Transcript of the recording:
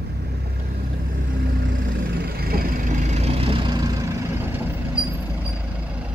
(no speech)